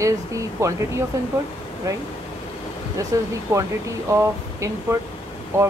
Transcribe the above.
Is the quantity of input, right? This is the quantity of input, or